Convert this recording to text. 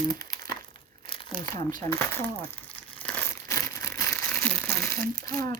หมูสามชั้นทอด หมูสามชั้นทอด